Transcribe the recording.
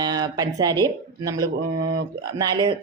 പഞ്ചസാരയും നമ്മൾ 4.